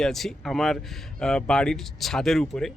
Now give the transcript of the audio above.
আছি আমার বাড়ির ছাদের উপরে।